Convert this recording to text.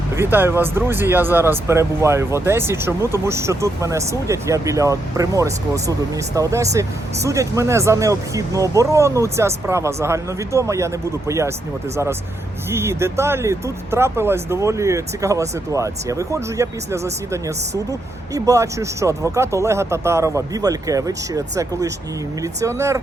Вітаю вас, друзі. Я зараз перебуваю в Одесі. Чому? Тому що тут мене судять. Я біля Приморського суду міста Одеси. Судять мене за необхідну оборону. Ця справа загальновідома. Я не буду пояснювати зараз її деталі. Тут трапилась доволі цікава ситуація. Виходжу я після засідання з суду і бачу, що адвокат Олега Татарова Бівалькевич, це колишній міліціонер.